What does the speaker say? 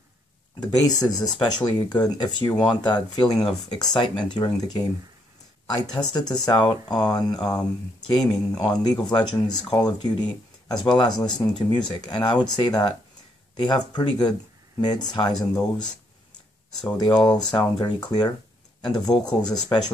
The bass is especially good if you want that feeling of excitement during the game. I tested this out on gaming, on League of Legends, Call of Duty, as well as listening to music, and I would say that they have pretty good mids, highs, and lows, so they all sound very clear, and the vocals especially.